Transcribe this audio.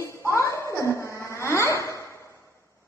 On the mat.